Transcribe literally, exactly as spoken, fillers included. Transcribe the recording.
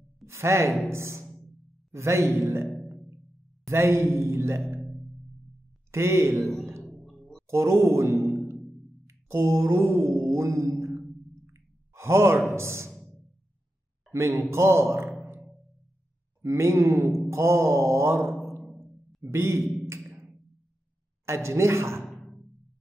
Fangs ذيل، ذيل. Tail قرون، قرون. Horns منقار، منقار. Beak أجنحة.